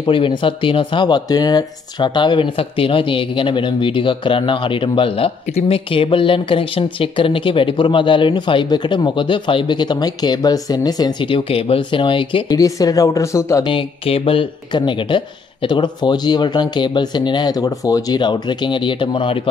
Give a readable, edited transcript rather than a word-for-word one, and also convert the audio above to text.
පොඩි වෙනසක් තියෙනවා සහ වත් වෙන රටාවේ වෙනසක් තියෙනවා. ඉතින් ඒක ගැන වෙනම වීඩියෝ එකක් කරන්නම් හරියටම බලලා. ඉතින් මේ cable and connection check කරන එකේ වැඩිපුරම අදාළ වෙන්නේ ෆයිබර් එකට. මොකද ෆයිබර් එකේ තමයි කේබල්ස් එන්නේ, සෙන්සිටිව් කේබල්ස් එනවා ඒකේ. ADSL routers උත් අද මේ කේබල් කරන එකට. එතකොට 4G වලට නම් කේබල්ස් එන්නේ නැහැ. එතකොට 4G router එකෙන් එළියට මොනවා හරි.